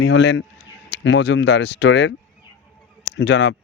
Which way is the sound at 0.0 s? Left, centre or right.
Left.